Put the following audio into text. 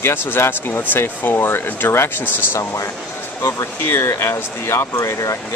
Guest was asking, let's say, for directions to somewhere. Over here, as the operator, I can